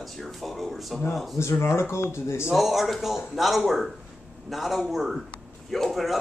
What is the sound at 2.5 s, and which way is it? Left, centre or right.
A man's voice, centre.